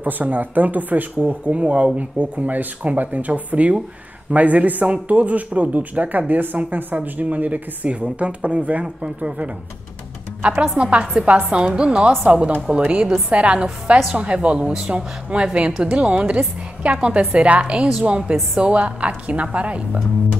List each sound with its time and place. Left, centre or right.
0.0 s a man's voice: right
10.8 s speech: right